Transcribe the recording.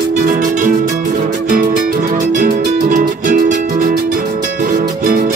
(no speech)